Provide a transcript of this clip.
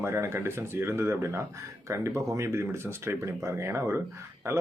மாதிரியான கண்டிஷன்ஸ் இருந்தது அப்படின்னா கண்டிப்பாக homeopathy medicines try பண்ணி பாருங்கள். ஏன்னா ஒரு நல்ல